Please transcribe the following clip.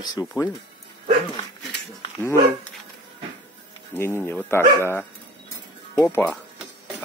Все, понял? Ну. Не-не-не, вот так, да. Опа.